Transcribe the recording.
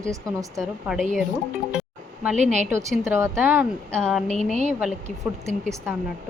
చేసుకొని వస్తారు, పడేయరు. మళ్ళీ నైట్ వచ్చిన తర్వాత నేనే వాళ్ళకి ఫుడ్ తినిపిస్తాను అన్నట్టు.